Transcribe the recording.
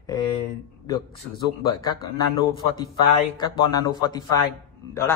được sử dụng bởi các nano fortify, carbon nano fortify. Đó là.